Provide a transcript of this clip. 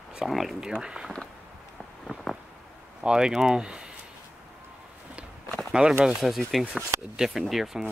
Sound like a deer. Oh, they gone. My little brother says he thinks it's a different deer from the